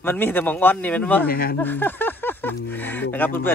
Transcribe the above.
มันมีแต่หม่องอ่อนนี่แม่นบ่ แม่น นะครับเพื่อน